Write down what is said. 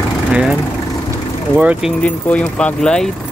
Ayan. Working din po yung fog light.